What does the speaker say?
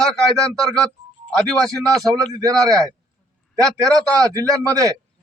कायद्याअंतर्गत आदिवासींना सवलती देणारे आहेत. त्या 13 जिल्ह्यांमध्ये.